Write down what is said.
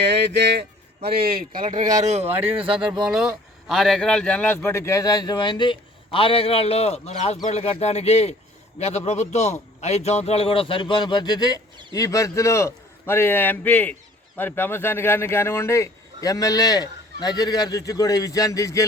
ఏదైతే మరి కలెక్టర్ గారు అడిగిన సందర్భంలో 6 ఎకరాలు జనరల్ హాస్పిటల్ కేటాయించడమైంది. 6 ఎకరాల్లో మరి హాస్పిటల్ కట్టడానికి గత ప్రభుత్వం 5 సంవత్సరాలు కూడా సరిపోని పరిస్థితి. ఈ పరిస్థితిలో మరి ఎంపీ మరి పెమ్మసాని గారిని కానివ్వండి, ఎమ్మెల్యే నజీర్ గారి దృష్టికి కూడా ఈ విషయాన్ని తీసుకెళ్ళి.